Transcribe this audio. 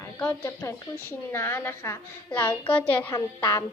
ก็จะเป็นผู้ชนะนะคะ เราก็จะทำตาม